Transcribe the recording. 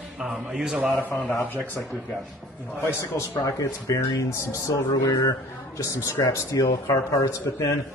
I use a lot of found objects, like we've got bicycle sprockets, bearings, some silverware, just some scrap steel, car parts, but then